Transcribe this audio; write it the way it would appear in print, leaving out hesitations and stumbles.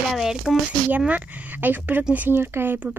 A ver, ¿cómo se llama? Ay, espero que el señor cara de papa.